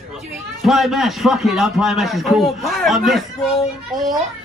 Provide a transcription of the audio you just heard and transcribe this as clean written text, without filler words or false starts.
Pie mash, fuck it, that pie mash is cool. I miss. Or.